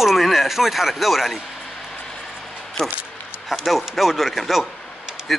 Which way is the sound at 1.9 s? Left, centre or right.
Centre.